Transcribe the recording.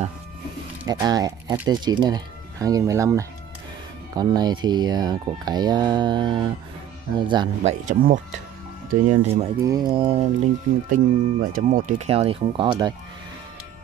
SA ST9 này, 2015 này. Con này thì của cái dàn 7.1. Tuy nhiên thì mấy cái linh tinh 7.1 tiếp theo thì không có ở đây.